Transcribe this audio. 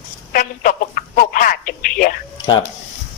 แต่มันก็บ่พลาดจักเทื่อ ครับ